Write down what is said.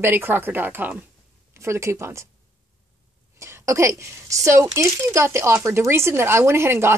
bettycrocker.com for the coupons. Okay, so if you got the offer, the reason that I went ahead and got